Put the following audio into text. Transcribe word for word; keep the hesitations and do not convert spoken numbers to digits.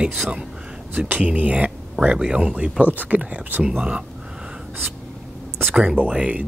Some zucchini ravioli. Plus, gonna have some uh, scrambled eggs.